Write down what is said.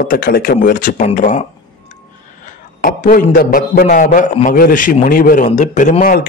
கலைக்க முயற்சி பண்றான். அப்போ இந்த பத்மநாப மகரிஷி முனிவர் வந்து பெருமாள்.